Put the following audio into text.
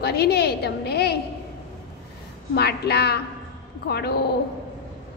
કરીને તમને માટલા, ઘડો.